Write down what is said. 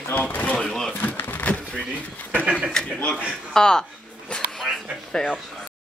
Uncle Willie, look. 3D? Look. Ah. Fail.